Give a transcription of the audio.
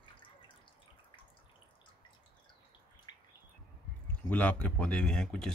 गुलाब के पौधे भी हैं कुछ।